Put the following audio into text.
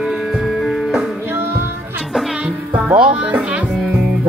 You can scan Ball? Cash.